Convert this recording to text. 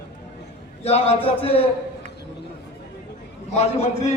या राज्याचे माजी मंत्री.